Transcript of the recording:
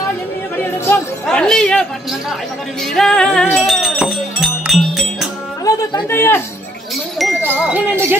அல்லது தந்தையே, உன் இந்த.